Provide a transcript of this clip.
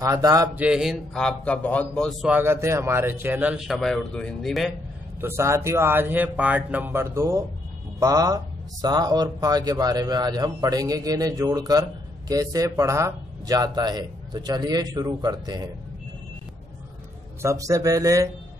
आदाब, जय हिंद। आपका बहुत बहुत स्वागत है हमारे चैनल शमा उर्दू हिंदी में। तो साथियों, आज है पार्ट नंबर 2, बा, सा और फा के बारे में आज हम पढ़ेंगे कि इन्हें जोड़कर कैसे पढ़ा जाता है। तो चलिए शुरू करते हैं। सबसे पहले।